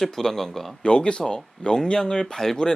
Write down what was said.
부담감과 여기서 역량을 발굴해.